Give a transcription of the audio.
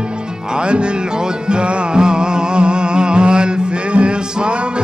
عن العذال في صبر.